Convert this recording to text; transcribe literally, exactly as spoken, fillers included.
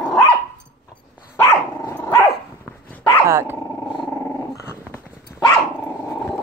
Huck.